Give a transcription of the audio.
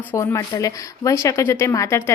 Phone ಮಾಡ್ತಾಳೆ. ವೈಶಾಖ ಜೊತೆ ಮಾತಾಡ್ತಾ.